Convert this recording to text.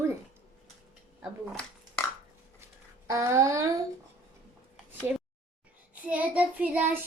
Bu ne? Abu. Aa. Sırada flash.